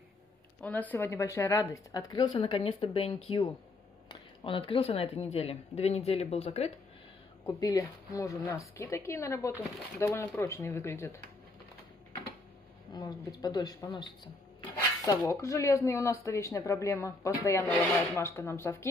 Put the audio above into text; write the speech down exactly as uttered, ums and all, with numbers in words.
У нас сегодня большая радость. Открылся наконец-то би энд кью. Он открылся на этой неделе. Две недели был закрыт. Купили мужу носки такие на работу. Довольно прочные выглядят. Может быть, подольше поносятся. Совок железный. У нас это вечная проблема. Постоянно ломает Машка нам совки.